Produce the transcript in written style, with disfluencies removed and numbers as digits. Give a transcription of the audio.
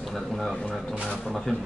Una formación.